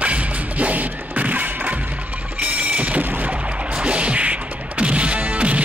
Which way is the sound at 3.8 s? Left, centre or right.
Right.